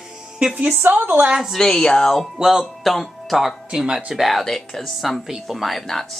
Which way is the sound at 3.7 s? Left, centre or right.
Centre.